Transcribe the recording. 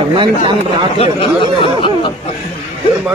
మన ఛానల్ రావట్లేదు.